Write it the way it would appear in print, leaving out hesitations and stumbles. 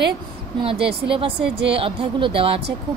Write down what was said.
যে সিলেবাসে যে অধ্যায়গুলো দেওয়া আছে খুব।